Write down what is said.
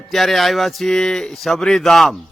અત્યારે આવ્યા છીએ શબરીધામ.